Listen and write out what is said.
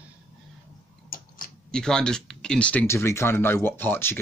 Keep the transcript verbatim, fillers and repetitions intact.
You kind of instinctively kind of know what parts you're